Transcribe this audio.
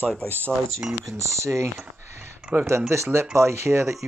Side by side so you can see what I've done. This lip by here that you